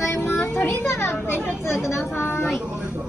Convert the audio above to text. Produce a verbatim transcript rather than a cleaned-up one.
ざいます。取り皿って一つください。